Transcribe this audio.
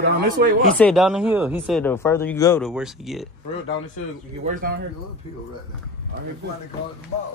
Down this way, what? He said down the hill. He said the further you go, the worse it get. For real, down this hill, it get worse down here? Up hill right now. That's why they call it the ball.